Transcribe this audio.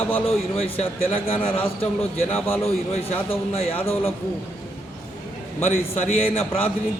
జనాభాలో 20%, తెలంగాణ రాష్ట్రంలో జనాభాలో 20% ఉన్న యాదవులకు మరి సరి అయిన ప్రాతినిధ్యం.